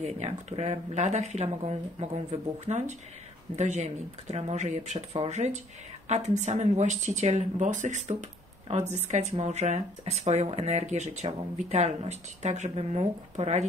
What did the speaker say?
Które lada chwila mogą wybuchnąć, do ziemi, która może je przetworzyć, a tym samym właściciel bosych stóp odzyskać może swoją energię życiową, witalność, tak żeby mógł poradzić.